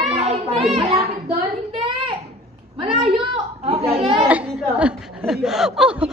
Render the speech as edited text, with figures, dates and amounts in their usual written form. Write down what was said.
Malapit doon? Hindi! Malayo! Okay. Dito, dito, dito.